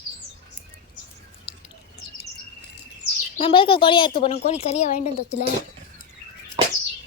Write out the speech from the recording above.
நம்ம இருக்க கோழியாக இருக்க போகிறோம். கோழி கறியை வாங்கிட்டு வந்துச்சுல.